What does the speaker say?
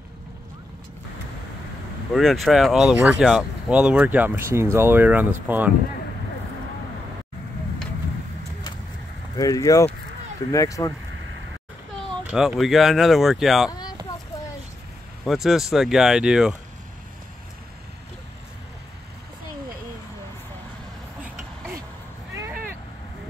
We're gonna try out all the workout machines all the way around this pond. Ready to go to the next one? Oh, we got another workout. What's this guy do? This thing's the easiest thing.